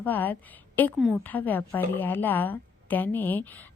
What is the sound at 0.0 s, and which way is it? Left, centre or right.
A woman's voice, centre.